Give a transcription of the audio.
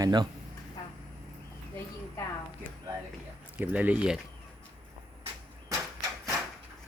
เนาะ ค่ะ เดี๋ยวยิงกาว เก็บรายละเอียด เก็บรายละเอียด